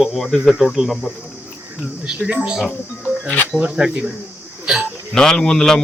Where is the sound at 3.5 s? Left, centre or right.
Right.